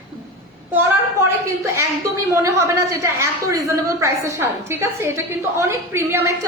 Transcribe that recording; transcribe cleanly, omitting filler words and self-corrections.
পরার পরে কিন্তু একদমই মনে হবে না যেটা এত রিজনেবল প্রাইসের শাড়ি, ঠিক আছে? এটা কিন্তু অনেক প্রিমিয়াম একটা।